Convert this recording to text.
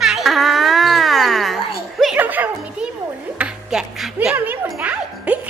วิน้องพายผมมีที่หมุน อ่ะแกะค่ะแกะ วิมันมีหมุนได้ เอ้ย